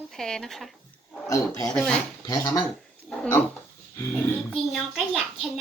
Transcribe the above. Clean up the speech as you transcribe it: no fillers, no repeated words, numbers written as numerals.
แพ้นะคะ เออแพ้ไปซะแพ้ซะมั่งเอ้า จริงๆน้องก็อยากชนะ